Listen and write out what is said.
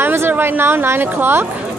Time is it right now? 9 o'clock.